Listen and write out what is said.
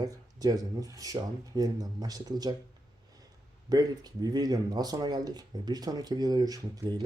Cihazımız şu an yeniden başlatılacak. Böylelikle bir videonun daha sonuna geldik ve bir sonraki videoda görüşmek dileğiyle.